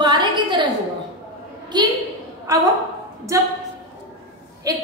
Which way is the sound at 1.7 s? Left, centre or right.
Centre.